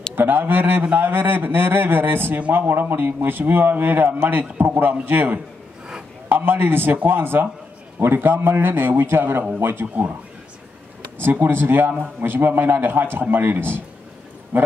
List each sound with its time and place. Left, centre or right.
0.1 s a man's voice: right
11.1 s a man's voice: right